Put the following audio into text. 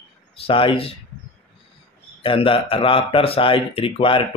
size and the rafter size required.